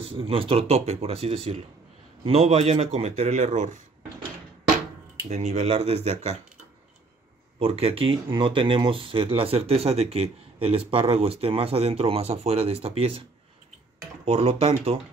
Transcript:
Nuestro tope, por así decirlo. No vayan a cometer el error de nivelar desde acá, porque aquí no tenemos la certeza de que el espárrago esté más adentro o más afuera de esta pieza. Por lo tanto,